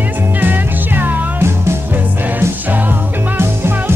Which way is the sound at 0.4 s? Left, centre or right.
Right.